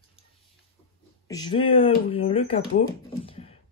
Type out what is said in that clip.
Je vais ouvrir le capot.